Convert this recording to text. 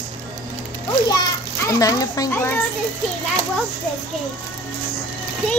Oh yeah. A magnifying glass. I know this game. I love this game.